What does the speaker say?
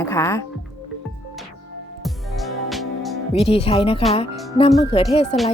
นะคะ วิธีใช้นะคะนำมะเขือเทศสไล